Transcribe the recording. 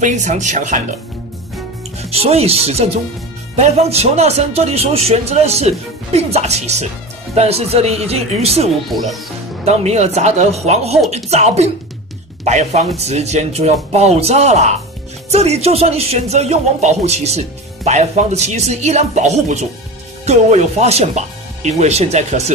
非常强悍的。所以实战中，白方乔纳森这里所选择的是兵炸骑士，但是这里已经于事无补了。当米尔扎德皇后一炸兵，白方直接就要爆炸啦！这里就算你选择用王保护骑士，白方的骑士依然保护不住。各位有发现吧？因为现在可是。